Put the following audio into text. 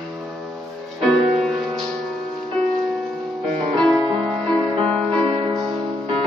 (no speech)